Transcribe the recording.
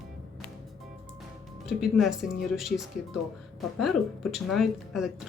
При піднесенні розчіски до паперу починають.